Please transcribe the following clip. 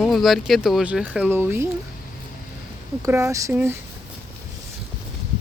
В ларьке тоже Хэллоуин украшены.